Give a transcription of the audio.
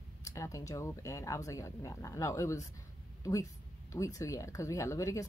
and I think Job, and I was like, no, it was week 2, yeah, because we had Leviticus,